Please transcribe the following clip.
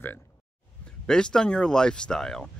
Based on your lifestyle,